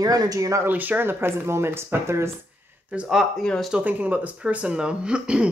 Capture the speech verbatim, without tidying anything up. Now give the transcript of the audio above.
Your energy, you're not really sure in the present moment, but there's, there's, uh, you know, still thinking about this person though.